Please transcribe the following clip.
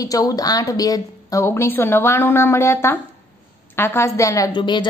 14/8/1999ના મળ્યા હતા. આ ખાસ ધ્યાન રાખજો. બે